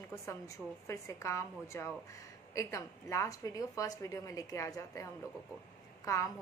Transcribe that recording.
को समझो, फिर से काम हो जाओ। एकदम last video first video में लेके आ जाते हैं हम लोगों को, काम।